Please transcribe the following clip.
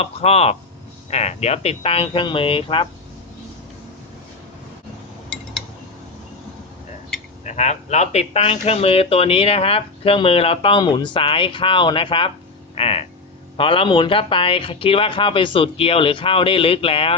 อบคอบ เดี๋ยวติดตั้งเครื่องมือครับ นะครับเราติดตั้งเครื่องมือตัวนี้นะครับ เครื่องมือเราต้องหมุนซ้ายเข้านะครับ พอเราหมุนเข้าไปคิดว่าเข้าไปสุดเกลียวหรือเข้าได้ลึกแล้ว